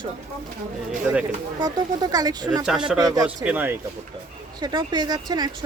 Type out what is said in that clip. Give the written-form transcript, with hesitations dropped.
এটা দেখেন কত কত কালেকশন আপনারা 400 টাকা গজ কেনা এই কাপড়টা, সেটাও পেয়ে যাচ্ছেন 100।